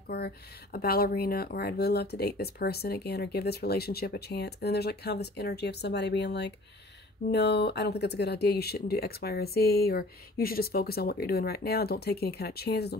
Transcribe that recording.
Or a ballerina, or I'd really love to date this person again, or give this relationship a chance. And then there's like kind of this energy of somebody being like, no, I don't think that's a good idea. You shouldn't do X, Y, or Z, or you should just focus on what you're doing right now. Don't take any kind of chances. Don't